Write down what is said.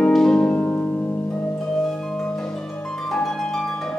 (no speech)